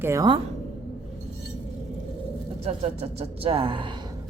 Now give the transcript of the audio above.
게요. 짜짜짜짜짜.